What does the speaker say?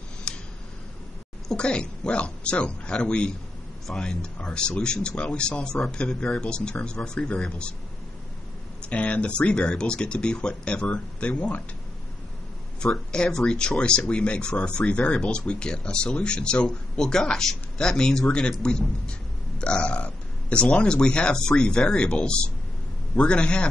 Okay, well, so how do we find our solutions? Well, we solve for our pivot variables in terms of our free variables. And the free variables get to be whatever they want. For every choice that we make for our free variables, we get a solution. So, well, gosh, that means we're going to, as long as we have free variables, we're going to have